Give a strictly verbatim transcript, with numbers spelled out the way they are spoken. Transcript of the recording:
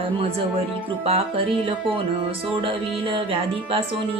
मजवरी कृपा करील कोण, सोडवील व्याधीपासोनी.